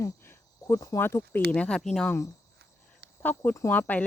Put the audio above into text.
ขุดหัวทุกปีไหมคะพี่น้อง พอขุดหัวไป